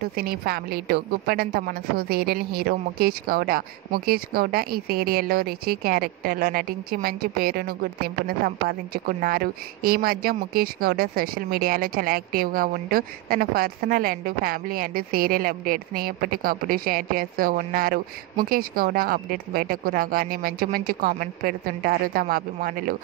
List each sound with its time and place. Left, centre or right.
0.1 s a woman's voice: right